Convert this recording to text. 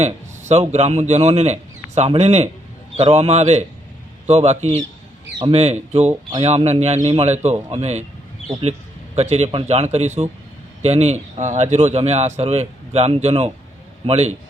સૌ ગ્રામજનોને સાંભળીને કરવામાં આવે તો બાકી અમે જો અહીંયા અમને ન્યાય નહીં મળે તો અમે ઉપલી કચેરીએ પણ જાણ કરીશું. તેની આજરોજ અમે આ સર્વે ગ્રામજનો મળી.